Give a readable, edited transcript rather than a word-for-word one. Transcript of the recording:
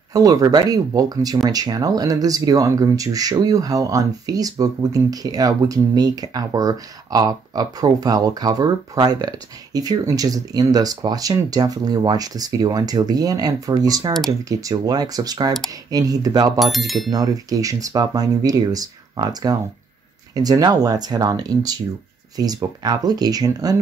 Hello everybody, welcome to my channel, and in this video I'm going to show you how on Facebook we can make our profile cover private. If you're interested in this question, definitely watch this video until the end, and for you start, don't forget to like, subscribe, and hit the bell button to get notifications about my new videos. Let's go. And so now let's head on into Facebook application, and